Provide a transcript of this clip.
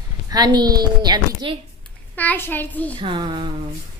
हनी, और दीजिए। हाँ।